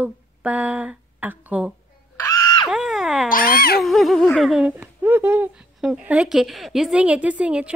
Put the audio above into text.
Pa ako. Ah. Okay, you sing it, you sing it.